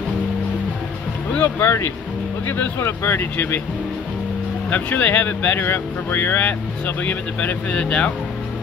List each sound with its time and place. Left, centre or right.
1.6 s speech: left
4.6 s speech: left